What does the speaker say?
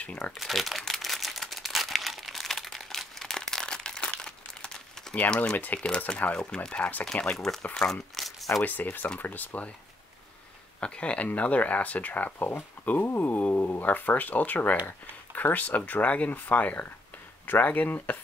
Fiend archetype. Yeah, I'm really meticulous on how I open my packs. I can't, like, rip the front. I always save some for display. Okay, another Acid Trap Hole. Ooh, our first ultra rare. Curse of Dragon Fire. Dragon.